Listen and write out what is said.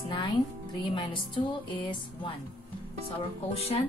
9. 3 minus 2 is 1. So our quotient